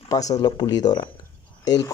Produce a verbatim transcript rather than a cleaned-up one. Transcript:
Pasas la pulidora. El